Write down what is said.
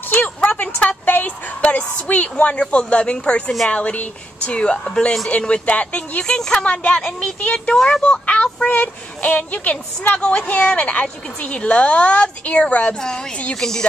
Cute, rough and tough face, but a sweet, wonderful, loving personality to blend in with that, then you can come on down and meet the adorable Alfred, and you can snuggle with him. And as you can see, he loves ear rubs, so you can do the